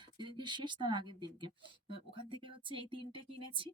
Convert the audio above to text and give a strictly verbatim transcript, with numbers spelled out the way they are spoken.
যেদিনকে শেষ তার আগের দিনকে। তো ওখান থেকে হচ্ছে এই তিনটে কিনেছি।